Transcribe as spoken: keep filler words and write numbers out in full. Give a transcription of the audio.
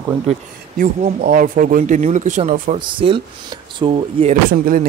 Going to new home or for going to new location or for sale. So ये adoption के लिए।